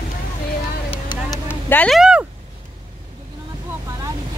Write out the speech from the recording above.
Sí, dale. Dale. Yo que no me puedo parar.